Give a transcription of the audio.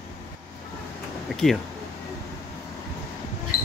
Aqui, ó.